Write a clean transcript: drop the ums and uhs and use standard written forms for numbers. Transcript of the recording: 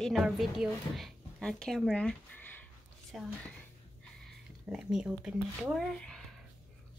In our video camera. So let me open the door.